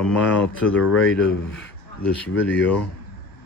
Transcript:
A mile to the right of this video.